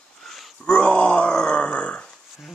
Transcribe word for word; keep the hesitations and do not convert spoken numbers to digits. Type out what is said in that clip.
Roar!